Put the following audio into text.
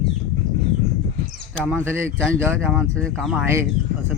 त्या माणसाला एक चान्स द्यावा, त्या माणसाचे कामं आहे असं.